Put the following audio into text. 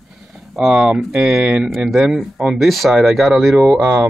And then on this side, I got a little